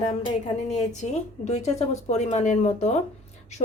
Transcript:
আমরা এখানে নিয়েছি 2 চা চামচ পরিমাণের মতো।